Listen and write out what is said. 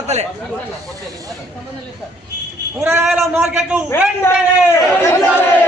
కూరగాయల మార్కెట్ వెంటనే.